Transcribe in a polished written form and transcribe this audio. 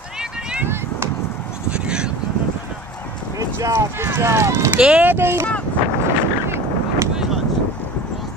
Good job, good job. Yeah, baby.